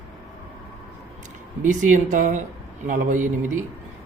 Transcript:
BC ఎంత? 48.